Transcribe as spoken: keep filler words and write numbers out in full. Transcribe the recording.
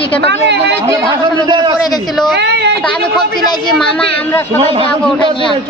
পড়ে গেছিল, তা আমি খুব চিলাইছি, মামা আমরা সবাই যাবো ওটা নিয়ে।